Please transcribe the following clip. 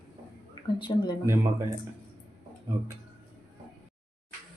కొంచెం లెమన్. నిమ్మకాయ. ఓకే.